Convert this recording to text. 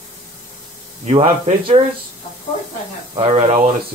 You have pictures? Of course I have. All right, I want to see.